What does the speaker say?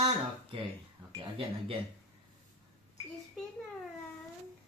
Okay. Okay, again, again. You spin around.